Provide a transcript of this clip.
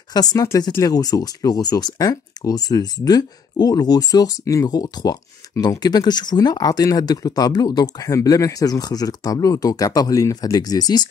خاصنا ثلاثة les ressources، la ressource 1، ressource 2 و ال ressource numéro 3. Donc كيف كنشوفوا هنا عطينا هذاك le tableau. Donc حنا بلا ما نحتاجو نخرجوا داك ال tableau، donc عطاوه لينا في هاد l'exercice.